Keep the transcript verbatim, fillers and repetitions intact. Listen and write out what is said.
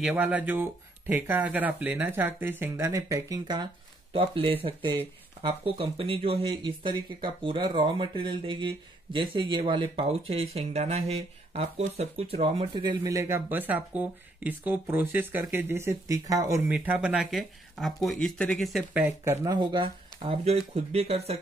ये वाला जो ठेका अगर आप लेना चाहते हैं शेंगदाने पैकिंग का तो आप ले सकते हैं। आपको कंपनी जो है इस तरीके का पूरा रॉ मटेरियल देगी, जैसे ये वाले पाउच है, शेंगदाना है, आपको सब कुछ रॉ मटेरियल मिलेगा। बस आपको इसको प्रोसेस करके जैसे तीखा और मीठा बना के आपको इस तरीके से पैक करना होगा। आप जो है खुद भी कर सकते।